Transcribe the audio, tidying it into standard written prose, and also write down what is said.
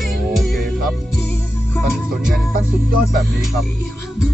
โอเคครับ ตั้งสนงานตั้งสุดยอดแบบนี้ครับ